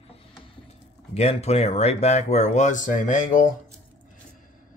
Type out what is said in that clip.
Again, putting it right back where it was, same angle.